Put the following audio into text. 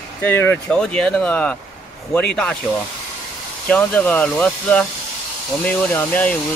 这就是调节那个火力大小，将这个螺丝，我们有两边有。